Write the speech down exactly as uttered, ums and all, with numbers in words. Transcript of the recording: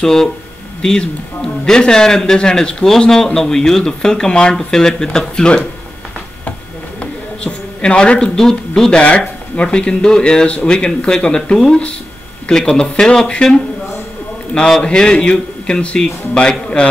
So these this end and this end is closed now. Now we use the fill command to fill it with the fluid. So in order to do, do that, what we can do is we can click on the tools, click on the fill option. Now here you can see by uh,